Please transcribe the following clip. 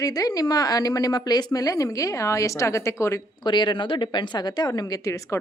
ಇದ್ರೆ ನಿಮ್ಮ ನಿಮ್ಮ ನಿಮ್ಮ ಪ್ಲೇಸ್ ಮೇಲೆ ನಿಮಗೆ ಎಷ್ಟಾಗುತ್ತೆ ಕೊರಿಯರ್ ಅನ್ನೋದು ಡಿಪೆಂಡ್ಸ್ ಆಗುತ್ತೆ. ಅವ್ರು ನಿಮಗೆ ತಿಳಿಸ್ಕೊಡ್ತಾರೆ.